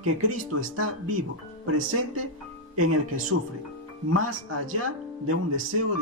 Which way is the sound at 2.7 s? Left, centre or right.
Right.